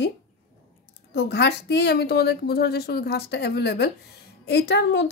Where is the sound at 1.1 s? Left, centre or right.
Left.